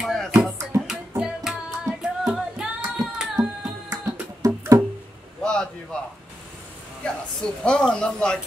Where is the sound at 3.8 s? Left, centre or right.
Right.